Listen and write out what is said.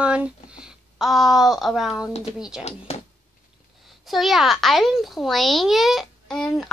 all around the region. So yeah, I've been playing it, and